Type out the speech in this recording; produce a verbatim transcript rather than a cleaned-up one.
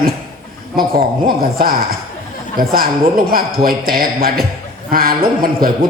มาของห่วงกระซ่ากระซ่าหลุดลงมาถ้วยแตกบัดหาลงมันข่อยกู